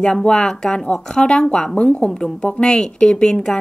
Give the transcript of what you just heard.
ယမ်ဝႃႈ ၵၢၼ်ဢွၵ်ႇၶၢဝ်းတၢင်းၵႂႃႇမိူင်းႁူမ်ႈတုမ်ပွၵ်ႈၼႆႉ တေပဵၼ်ၵၢၼ်